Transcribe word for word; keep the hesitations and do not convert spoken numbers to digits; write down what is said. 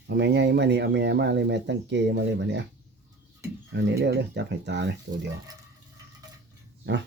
เอาแม่ใหญ่มานี่เอาแม่มาเลยแม่ตั้งเกมาเลยบัดนี้เอาอันนี้เร็วเลยจับให้ตาเลยตัวเดียว เอา